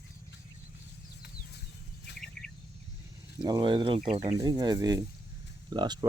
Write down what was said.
45 రోజుల తోట అండి. ఇక ఇది లాస్ట్.